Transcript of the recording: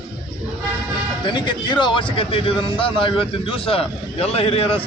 ತನಿಖೆ ತೀರಾ ಅವಶ್ಯಕತೆ ಇದ್ದಿದ್ದರಿಂದ ನಾವು ಇವತ್ತಿನ ದಿವಸ ಎಲ್ಲ ಹಿರಿಯರ.